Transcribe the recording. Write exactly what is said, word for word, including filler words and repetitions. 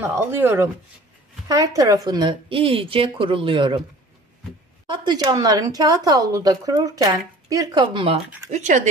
Alıyorum. Her tarafını iyice kuruluyorum. Patlıcanlarım kağıt havluda kururken bir kabıma üç adet